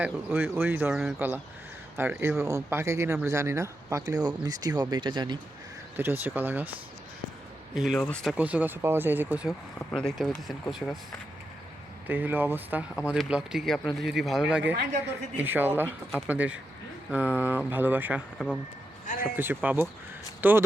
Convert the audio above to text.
ওই ওই ধরনের কলা। আর পাকে কিনা আমরা জানি না, পাকলেও মিষ্টি হবে এটা জানি। তো এটা হচ্ছে কলা গাছ। এই হলো অবস্থা। কচু গাছও পাওয়া যায়, যে কচু আপনারা দেখতে পাইতেছেন কচু গাছ। তো এই হলো অবস্থা। আমাদের ব্লগটি কি আপনাদের যদি ভালো লাগে ইনশাআল্লাহ আপনাদের ভালোবাসা এবং সব কিছু পাবো। তো।